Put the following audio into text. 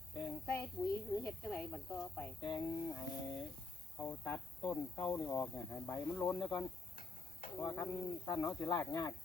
แต่ง ใส่ปุ๋ยหรือเฮ็ดจังไดบัดต่อไป แต่งให้เขาตัดต้นเก่านี่ออกเนี่ยให้ใบมันล้นแล้วก่อน เพราะว่าคันสั้นเขาสิลากยาก